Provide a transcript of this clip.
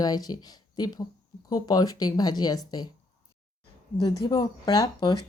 ठेवायची. ती खूप पौष्टिक भाजी असते. दुधी भोपळा पौष्टिक.